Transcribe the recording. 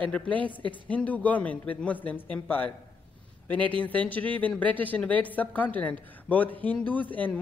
And replaced its Hindu government with Muslim empire. In 18th century, when British invaded subcontinent, both Hindus and